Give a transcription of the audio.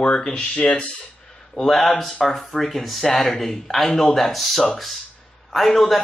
Work and shit. Labs are freaking Saturday. I know that sucks. I know that.